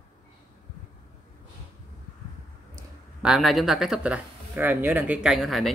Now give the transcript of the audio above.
Bài hôm nay chúng ta kết thúc tại đây. Các em nhớ đăng ký kênh của thầy để.